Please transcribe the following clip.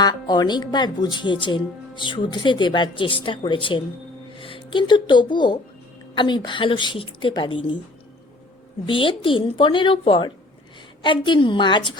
অনেকবার বুঝিয়েছেন, শুধরে দেবার চেষ্টা করেছেন, কিন্তু তবুও আমি ভালো শিখতে পারিনি। বিয়ের দিন 15 পর একদিন মাছ।